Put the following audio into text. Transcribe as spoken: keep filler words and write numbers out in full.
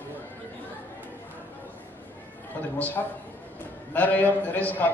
خد المصحف. مريم رزق.